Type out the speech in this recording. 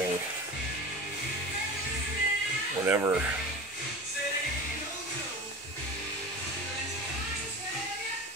Whatever.